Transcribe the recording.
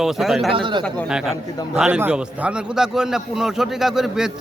অবস্থা তাই? হ্যাঁ, ধানের কি অবস্থা? ধানের কথা কই না, 1500 টাকা করে।